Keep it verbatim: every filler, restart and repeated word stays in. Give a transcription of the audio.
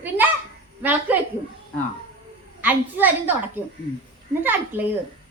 പിന്നെ വിളക്ക് വെക്കും, ആ അടിച്ചു തരും, തുടയ്ക്കും, ഉം. എന്നിട്ട് അടുക്കളയിൽ കയറും.